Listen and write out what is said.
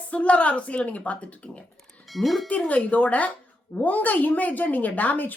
சில்லற அரசியலை நீங்க பார்த்துட்டு இருக்கீங்க. நிறுத்திருங்க இதோட. உங்க இமேஜை நீங்க டேமேஜ்.